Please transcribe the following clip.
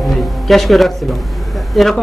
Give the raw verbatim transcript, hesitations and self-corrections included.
নেই, ক্যাশ করে রাখছিল এরকম।